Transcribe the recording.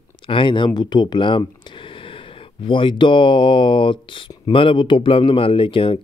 Aynan bu to'plam. Voydod! Mana bu to'plamni man lekin.